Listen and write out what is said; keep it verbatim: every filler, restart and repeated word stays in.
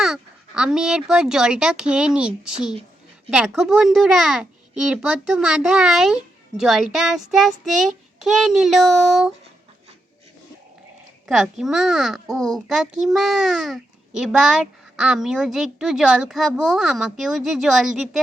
আমি এরপর জলটা খেয়ে নিচ্ছি। দেখো বন্ধুরা, এরপর তো মাধাই জলটা আস্তে আস্তে খেয়ে নিল। কাকিমা, ও কাকিমা, এবার আমিও যে একটু জল খাবো, আমাকেও যে জল দিতে।